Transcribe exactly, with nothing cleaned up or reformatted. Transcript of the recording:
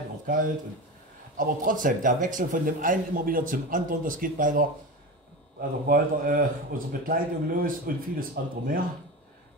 Oder kalt. Und, aber trotzdem, der Wechsel von dem einen immer wieder zum anderen, das geht bei der, bei der Walter, äh, unserer Bekleidung los und vieles andere mehr.